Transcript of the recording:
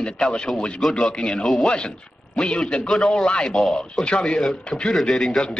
To tell us who was good-looking and who wasn't. We used the good old eyeballs. Well, Charlie, computer dating doesn't